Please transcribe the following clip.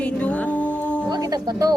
Huwag kita bato.